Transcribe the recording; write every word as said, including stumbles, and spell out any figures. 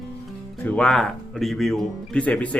ถือว่ารีวิวพิเศษพิเศษ